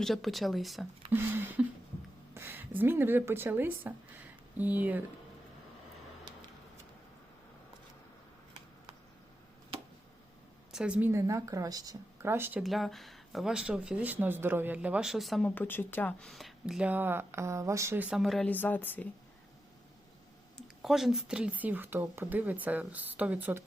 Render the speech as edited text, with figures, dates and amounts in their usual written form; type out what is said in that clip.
Вже почалися. Зміни вже почалися, і це зміни на краще. Краще для вашого фізичного здоров'я, для вашого самопочуття, для вашої самореалізації. Кожен з стрільців, хто подивиться, 100%